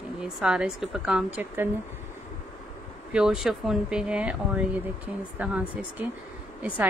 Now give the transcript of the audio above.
ये सारा इसके ऊपर काम चेक करने, प्योर शिफॉन पे है। और ये देखें इस तरह से इसके इस।